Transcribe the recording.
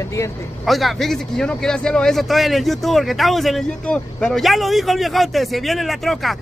Pendiente. Oiga, fíjese que yo no quería hacerlo eso todavía en el YouTube, porque estamos en el YouTube, pero ya lo dijo el viejote, se viene la troca.